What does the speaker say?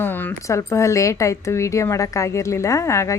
ಸ್ವಲ್ಪ ಲೇಟ್ ಆಯಿತು, ವೀಡಿಯೋ ಮಾಡೋಕ್ಕಾಗಿರಲಿಲ್ಲ. ಹಾಗಾಗಿ.